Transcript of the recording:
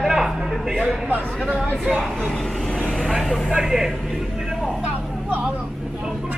から絶対やめて。まあ仕方がないですよ。二人で。でも。